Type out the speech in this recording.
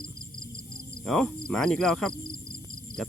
เอาหมาอีกแล้วครับ